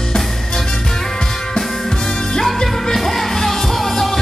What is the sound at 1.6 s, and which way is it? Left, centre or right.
Music, centre.